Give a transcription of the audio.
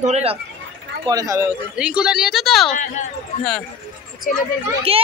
ধরে রাখ, পরে খাবে ওদের। রিঙ্কুদা নিয়েছে তো? হ্যাঁ। কে?